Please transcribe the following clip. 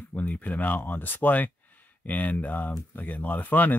when you put them out on display. And again, a lot of fun.